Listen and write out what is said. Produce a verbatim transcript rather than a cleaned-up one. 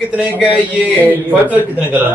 कितने का है ये? फाइव कितने का?